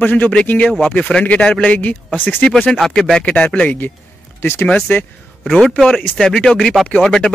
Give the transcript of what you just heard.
जो ब्रेकिंग है वो आपके फ्रंट के टायर पर लगेगी और 60% आपके बैक के टायर पर लगेगी। तो इसकी मदद से रोड पे और स्टेबिलिटी और ग्रिप आपकी और बेटर।